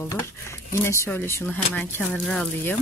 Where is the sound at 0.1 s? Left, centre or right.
Centre.